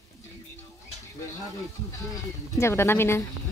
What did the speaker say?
हिनजाव गोदाना बेनो।